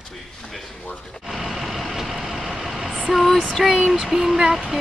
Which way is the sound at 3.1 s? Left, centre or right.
Centre.